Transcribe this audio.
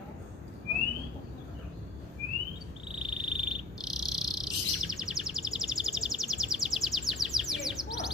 (no speech)